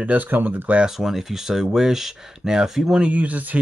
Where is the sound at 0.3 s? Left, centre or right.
Right.